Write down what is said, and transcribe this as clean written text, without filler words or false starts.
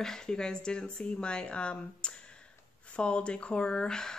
If you guys didn't see my fall decor